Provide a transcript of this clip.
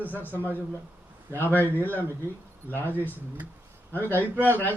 Sir సమాజంలో? 55 ఏళ్ళు ఆమెకి లా చేసింది. ఆమెకి అభిప్రాయాలు.